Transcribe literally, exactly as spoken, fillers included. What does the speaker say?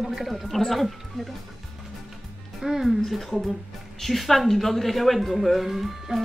Ah bah ça non. Mmh. C'est trop bon. Je suis fan du beurre de cacahuète, donc... Euh...